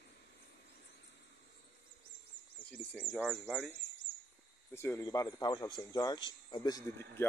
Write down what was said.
You see the St. George Valley. This is the valley, the parish of St. George, and this is the